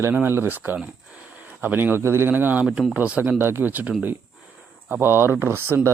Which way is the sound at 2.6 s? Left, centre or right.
Centre.